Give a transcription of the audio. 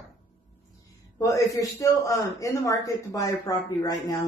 Well, if you're still in the market to buy a property right now,